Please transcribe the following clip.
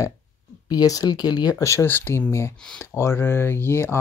PSL के लिए ushers team में है और ये।